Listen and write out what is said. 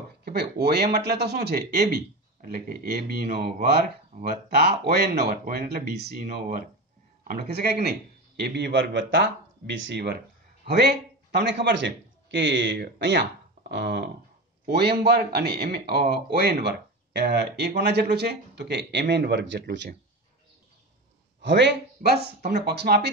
કે ભાઈ OM એટલે તો શું છે? AB, એટલે કે AB નો વર્ગ વત્તા ON નો વર્ગ, ON એટલે BC નો વર્ગ. આમ લખી શકાય કે નહીં? AB વર્ગ વત્તા BC વર્ગ. હવે તમને ખબર છે કે અહીંયા OM વર્ગ અને ON વર્ગ એ કોના જેટલું છે? તો કે MN વર્ગ જેટલું છે. હવે બસ તમને પક્ષમાં આપી.